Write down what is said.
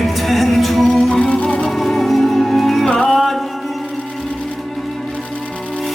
텐 두려움만이.